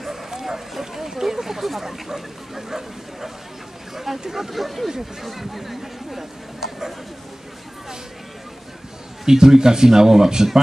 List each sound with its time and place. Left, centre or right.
0.0 s speech: centre
9.2 s speech: centre